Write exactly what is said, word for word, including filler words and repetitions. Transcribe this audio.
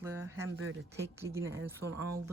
Hem böyle tekli, yine en son aldım.